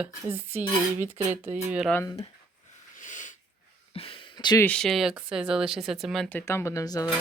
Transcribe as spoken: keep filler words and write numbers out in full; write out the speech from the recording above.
З цієї відкритої віранди. Чую ще, як це залишиться цемент, то й там будемо заливати.